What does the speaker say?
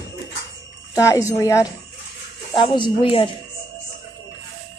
That is weird. That was weird.